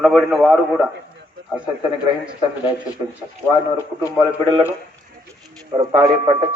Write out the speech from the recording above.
ఉండబడిన వారు కూడా ఆ సత్యాన్ని గ్రహించటానికి దయ చూపించారు. వారిని వారి కుటుంబాల బిడ్డలను వారి పాడి పంట.